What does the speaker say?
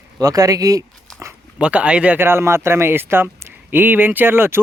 ఒకరికి ఒక 5 ఎకరాలు మాత్రమే ఇస్తాం. ఈ వెంచర్లో.